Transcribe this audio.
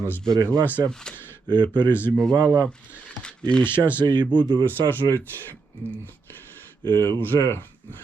Збереглася, перезимувала. І зараз я її буду висаджувати вже.